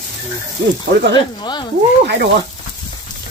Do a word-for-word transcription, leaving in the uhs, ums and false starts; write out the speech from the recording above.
Ừ, thôi đi con đi. Hai đồ.